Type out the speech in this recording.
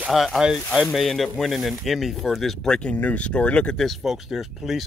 I may end up winning an Emmy for this breaking news story. Look at this, folks. There's police.